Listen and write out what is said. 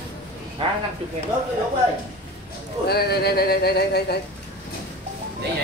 Hả, 50.000. Nước cho Dũng ơi. Đây đây đây đây đây đây đây đây.